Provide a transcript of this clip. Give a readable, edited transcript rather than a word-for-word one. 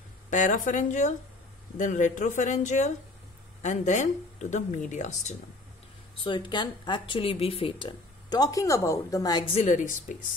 Parapharyngeal, then retropharyngeal, and then to the mediastinum. So it can actually be fatal. Talking about the maxillary space.